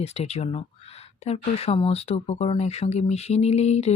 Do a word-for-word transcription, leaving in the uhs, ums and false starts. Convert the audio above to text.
টেস্টের জন্য। তারপর সমস্ত উপকরণ একসঙ্গে মিশিয়ে নিলেই।